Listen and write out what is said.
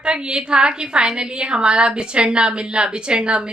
तक ये था कि फाइनली हमारा बिछड़ना मिलना, बिछड़ना।